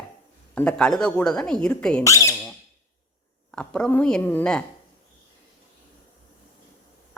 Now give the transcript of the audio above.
அந்த கழுதை கூட தானே இருக்க என் நேரமும். அப்புறமும் என்ன?